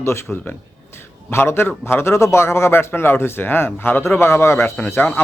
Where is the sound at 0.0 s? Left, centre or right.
Left.